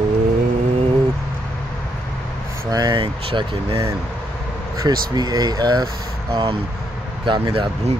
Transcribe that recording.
Frank checking in. Crispy AF got me that blue.